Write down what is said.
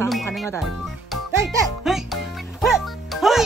가능하다. 헤이.